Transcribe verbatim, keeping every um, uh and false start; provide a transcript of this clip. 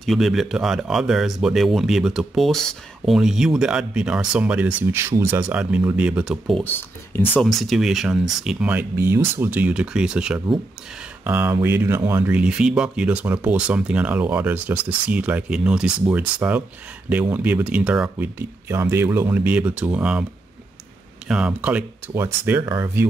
You'll be able to add others, but they won't be able to post. Only you, the admin, or somebody else you choose as admin will be able to post. In some situations, it might be useful to you to create such a group um, where you do not want really feedback. You just want to post something and allow others just to see it, like a notice board style. They won't be able to interact with the, um, they will only be able to um, um, collect what's there or view.